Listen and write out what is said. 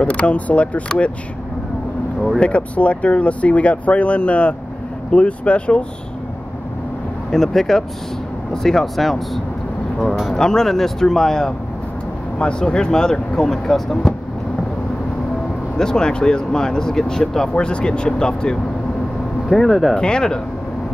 The tone selector switch. Oh, yeah. Pickup selector. Let's see, we got Fralin Blues Specials in the pickups. Let's see how it sounds. All right. I'm running this through my so here's my other Coleman Custom. This one actually isn't mine. This is getting shipped off. Where's this getting shipped off to? Canada. Canada.